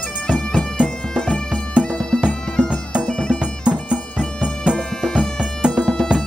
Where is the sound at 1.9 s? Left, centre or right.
Centre.